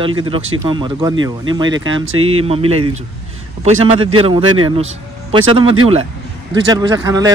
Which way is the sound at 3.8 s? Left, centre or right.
Centre.